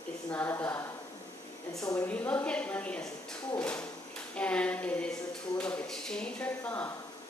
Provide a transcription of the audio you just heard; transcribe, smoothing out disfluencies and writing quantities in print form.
It's not a god. And so when you look at money as a tool, and it is a tool of exchange or thought,